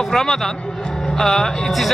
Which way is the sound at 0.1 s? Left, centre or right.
Centre.